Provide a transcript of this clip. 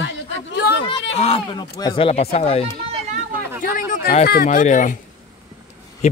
Yo, mire. Ah, pero no puedo. Hacer la pasada ahí. Yo vengo cansada. Ah, es tu madre, va.